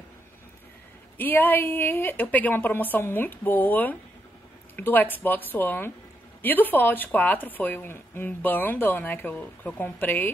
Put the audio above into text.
E aí eu peguei uma promoção muito boa do Xbox One e do Fallout 4, foi um bundle, né, que eu comprei.